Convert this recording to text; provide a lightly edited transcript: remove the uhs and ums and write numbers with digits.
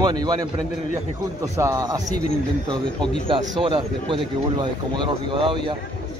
Bueno, y van a emprender el viaje juntos a Sebring dentro de poquitas horas después de que vuelva de Comodoro Rivadavia.